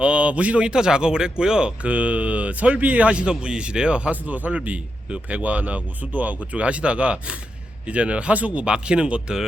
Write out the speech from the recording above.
무시동 히터 작업을 했고요. 그 설비 하시던 분이시래요. 하수도 설비, 그 배관하고 수도하고 그쪽에 하시다가 이제는 하수구 막히는 것들.